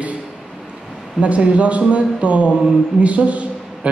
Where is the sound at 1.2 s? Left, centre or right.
Right.